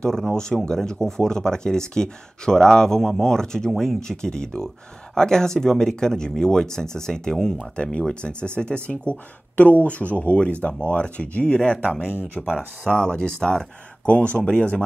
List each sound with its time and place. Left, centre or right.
0.0 s speech: centre
12.4 s speech: centre
14.0 s speech: left